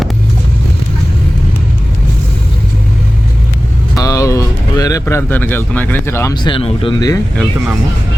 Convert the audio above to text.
వేరే ప్రాంతానికి వెళ్తున్నాం. ఇక్కడ నుంచి రామ్సే అని ఒకటి ఉంది, వెళ్తున్నాము.